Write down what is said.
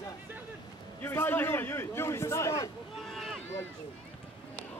Yui, stay here, Yui. Yui, stay.